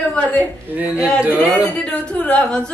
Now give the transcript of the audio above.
མ་རེད། ཡ་དེ་འདྲ་དེ་འདྲ་འགྲོ་ཐུབ་ར་ང་ཚོ།